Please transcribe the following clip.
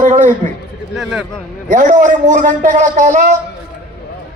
ಇದ್ವಿ. 2.5-3 ಗಂಟೆಗಳ ಕಾಲ.